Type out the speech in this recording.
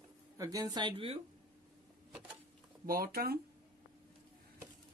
Again side view, bottom.